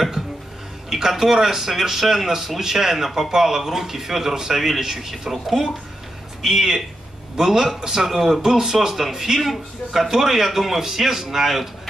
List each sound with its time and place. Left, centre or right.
0.8 s a man's voice: centre